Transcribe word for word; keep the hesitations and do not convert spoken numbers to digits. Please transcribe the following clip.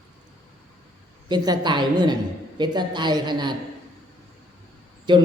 เป็นตาตายมื้อนั้นเป็นตาตายขนาด จน